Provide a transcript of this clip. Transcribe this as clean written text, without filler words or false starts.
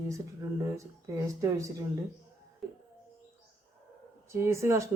Cheese ഇട്ടിട്ടുണ്ട്, paste ഒഴിച്ചിട്ടുണ്ട്. Cheese കഷ്ണം.